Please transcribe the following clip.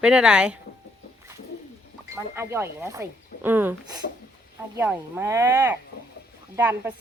เป็นอะไร มันอร่อยนะสิ อืม อร่อยมาก ดันไป